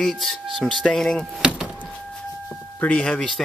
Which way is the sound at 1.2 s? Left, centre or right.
Centre.